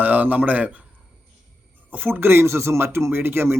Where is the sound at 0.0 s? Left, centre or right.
Right.